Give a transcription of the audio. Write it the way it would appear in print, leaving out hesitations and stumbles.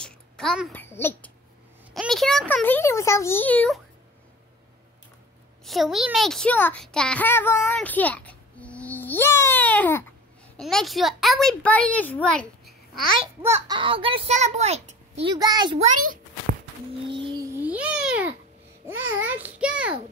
Complete. And we cannot complete it without you. So we make sure to have on check. Yeah! And make sure everybody is ready. Alright, we're all gonna celebrate. You guys ready? Yeah! Now let's go.